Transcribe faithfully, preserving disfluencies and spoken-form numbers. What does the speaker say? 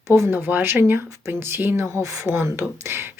Повноваження в пенсійного фонду.